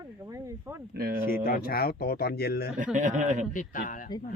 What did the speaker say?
ก็ไม่มีฝน ฉีดตอนเช้าโตตอนเย็นเลย ติดตาแล้ว